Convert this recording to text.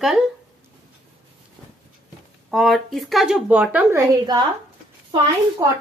और इसका जो बॉटम रहेगा फाइन कॉटन।